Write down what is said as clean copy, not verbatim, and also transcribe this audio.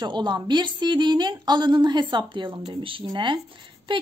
Olan bir CD'nin alanını hesaplayalım demiş yine.